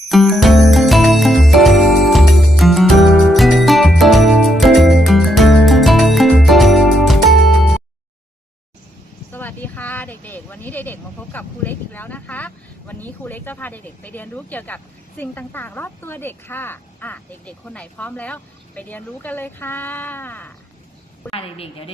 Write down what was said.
สวัสดีค่ะเด็กๆ วันนี้เด็กๆ มาพบกับครูเล็กอีกแล้วนะคะ วันนี้ครูเล็กจะพาเด็กๆ ไปเรียนรู้เกี่ยวกับสิ่งต่างๆ รอบตัวเด็กค่ะอ่ะ เด็กๆ คนไหนพร้อมแล้ว ไปเรียนรู้กันเลยค่ะ เด็กๆ เดี๋ยว